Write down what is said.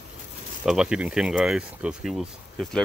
That's why he didn't came, guys, because he slept.